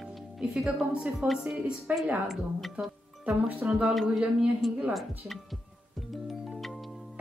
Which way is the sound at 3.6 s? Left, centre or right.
Right.